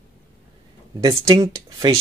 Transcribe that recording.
Distinct.